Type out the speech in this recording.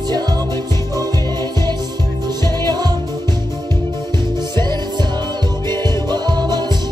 Chciałbym ci powiedzieć, że ja serca lubię łamać.